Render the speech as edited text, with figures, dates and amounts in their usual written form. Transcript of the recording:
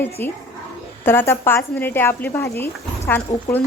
तर आता 5 मिनिटे आपली भाजी छान उकळून.